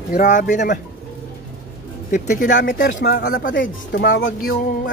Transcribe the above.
Grabe naman. 50 kilometers mga kalapatids. Tumawag yung